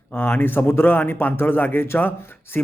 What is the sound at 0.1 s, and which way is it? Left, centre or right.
A man's voice, left.